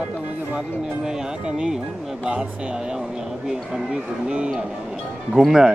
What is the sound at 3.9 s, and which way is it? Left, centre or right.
Speech, centre.